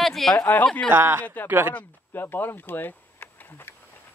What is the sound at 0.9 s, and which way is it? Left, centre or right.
Speech, right.